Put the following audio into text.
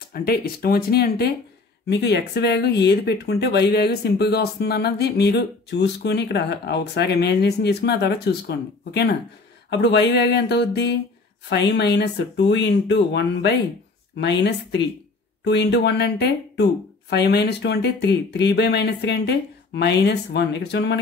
అంటే ఇష్టం వచ్చినాయి అంటే మీకు ఎక్స్ వాల్యూ ఏది పెట్టుకుంటే వై వాల్యూ సింపుల్గా వస్తుంది అన్నది మీరు చూసుకుని ఇక్కడ ఒకసారి ఇమాజినేషన్ చేసుకుని ఆ తర్వాత చూసుకోండి. ఓకేనా? అప్పుడు వై వాల్యూ ఎంత అవుద్ది? 5 minus 2 into 1 by minus 3. 2 into 1 అంటే 2, 5 మైనస్ 2 అంటే 3, 3 బై మైనస్ 3 అంటే మైనస్ 1. ఇక్కడ చూడండి, మనకి.